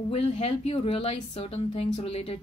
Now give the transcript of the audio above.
Will help you realize certain things related